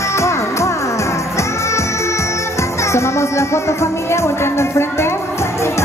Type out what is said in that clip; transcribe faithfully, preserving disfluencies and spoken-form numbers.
Tomamos la foto, familia, volteando al frente.